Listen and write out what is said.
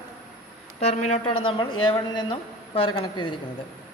ടെർമിനലോട്ടാണ് നമ്മൾ A1 നിന്നും wire connect ചെയ്തിരിക്കുന്നത്.